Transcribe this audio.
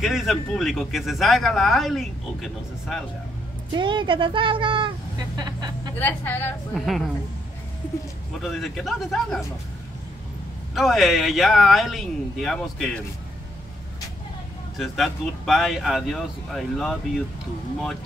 ¿Qué dice el público? ¿Que se salga la Aileen o que no se salga? Sí, que se salga. Gracias a Dios. Otros dicen que no se salga, no. No, ya Aileen, digamos que se está goodbye, adiós, I love you too much.